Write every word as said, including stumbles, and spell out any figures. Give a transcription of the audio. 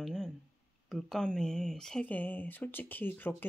물감의 색에 솔직히 그렇게.